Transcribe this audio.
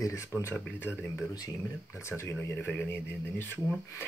Deresponsabilizzata l'inverosimile, nel senso che non gliene frega niente di nessuno.